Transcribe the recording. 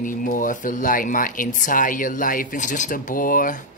Anymore. I feel like my entire life is just a bore.